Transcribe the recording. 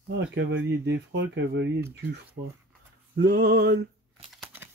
Ah, cavalier d'effroi, cavalier du froid. LOL.